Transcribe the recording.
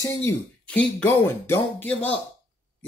Continue. Keep going. Don't give up.